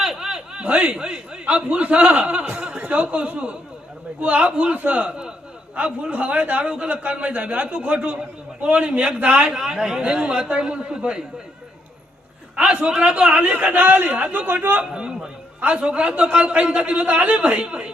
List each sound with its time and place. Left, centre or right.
0.0 s a sound: centre; by 0.9 s right
0.9 s a man's voice: centre
9.5 s a man's voice: centre
12.5 s a man's voice: right
13.5 s a man's voice: right
14.9 s a man's voice: centre